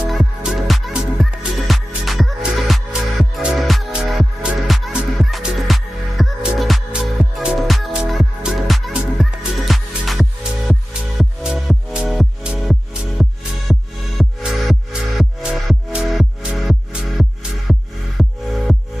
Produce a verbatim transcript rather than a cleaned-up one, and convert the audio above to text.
(no speech)